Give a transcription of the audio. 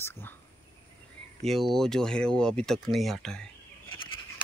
इसका। ये वो जो है वो अभी तक नहीं हटा है।